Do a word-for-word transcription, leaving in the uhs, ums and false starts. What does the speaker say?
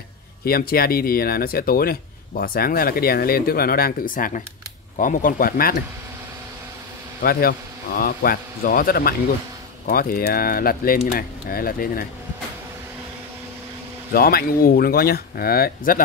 Khi em che đi thì là nó sẽ tối này, bỏ sáng ra là cái đèn này lên, tức là nó đang tự sạc này. Có một con quạt mát này. Các bác thấy không? Đó, quạt gió rất là mạnh luôn. Có thể lật lên như này. Đấy, lật lên như này. Gió mạnh ù ù luôn các bác nhá. Đấy, rất là.